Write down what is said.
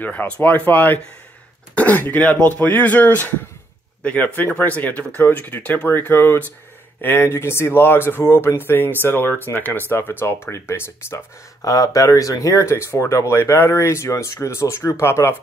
House Wi-Fi. You can add multiple users. They can have fingerprints, they can have different codes. You can do temporary codes, and you can see logs of who opened things, set alerts, and that kind of stuff. It's all pretty basic stuff. Batteries are in here. It takes 4 AA batteries. You unscrew this little screw, pop it off.